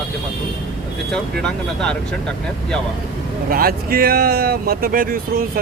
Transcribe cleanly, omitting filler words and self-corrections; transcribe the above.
माध्यमातून त्याच्यावर क्रीडांगणाचं आरक्षण टाकण्यात यावा. राजकीय मतभेद विसरून.